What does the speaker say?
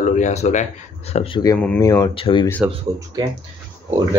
और यहाँ सो रहा है, सब चुके हैं, मम्मी और छवि भी सब सो चुके हैं। और।